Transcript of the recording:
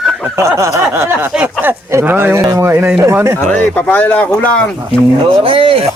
Ito na yung mga inay naman. Aray, papaya lang kulang. Okay.